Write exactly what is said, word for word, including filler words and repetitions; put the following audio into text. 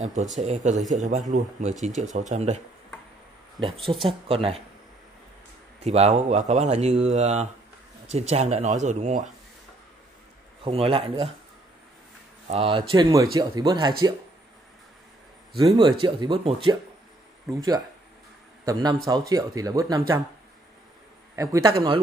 Em Tuấn sẽ có giới thiệu cho bác luôn mười chín triệu sáu trăm đây. Đẹp xuất sắc con này. Thì báo báo các bác là như trên trang đã nói rồi đúng không ạ? Không nói lại nữa. À, trên mười triệu thì bớt hai triệu. Dưới mười triệu thì bớt một triệu. Đúng chưa ạ? Tầm năm sáu triệu thì là bớt năm trăm. Em quy tắc em nói luôn.